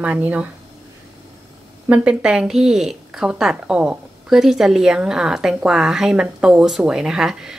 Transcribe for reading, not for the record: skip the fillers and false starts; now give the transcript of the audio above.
มาณนี้เนาะ มันเป็นแตงที่เขาตัดออกเพื่อที่จะเลี้ยงแตงกวาให้มันโตสวยนะคะ